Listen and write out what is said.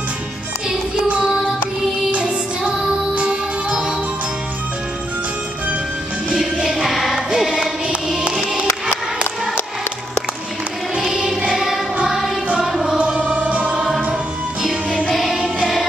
If you wanna be a star, you can have them eating out of your hand. You can leave them wanting for more. You can make them.